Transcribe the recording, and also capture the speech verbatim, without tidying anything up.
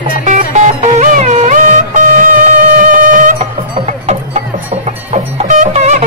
(no speech)